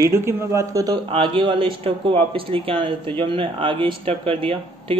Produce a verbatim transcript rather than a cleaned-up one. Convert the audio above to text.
Redo की मैं बात करूँ तो आगे वाले स्टेप को वापस लेके आना चाहते हैं, जो हमने आगे स्टेप कर दिया, ठीक है।